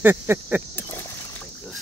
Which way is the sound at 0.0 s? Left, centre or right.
Centre.